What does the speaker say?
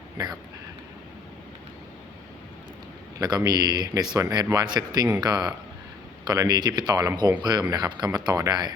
นะครับ แล้วก็มีในส่วน Advanced Setting ก็ กรณีที่ไปต่อลำโพงเพิ่มนะครับ ก็มาต่อได้